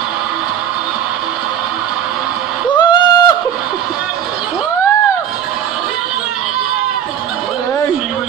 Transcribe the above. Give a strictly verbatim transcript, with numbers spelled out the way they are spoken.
She was